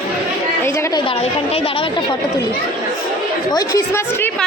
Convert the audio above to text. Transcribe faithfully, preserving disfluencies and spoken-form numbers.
এই জায়গাটায় দাঁড়াও, এখানটায় দাঁড়াও, একটা ফটো তুলি। ওই ক্রিসমাস ট্রি।